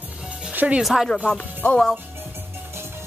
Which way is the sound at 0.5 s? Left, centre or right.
Right.